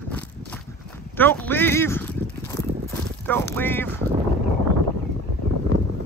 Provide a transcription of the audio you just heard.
Don't leave. Don't leave.